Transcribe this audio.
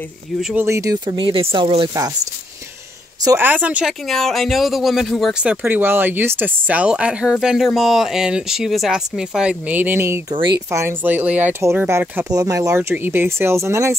They usually do for me. They sell really fast. So as I'm checking out, I know the woman who works there pretty well. I used to sell at her vendor mall, and she was asking me if I had made any great finds lately. I told her about a couple of my larger eBay sales, and then I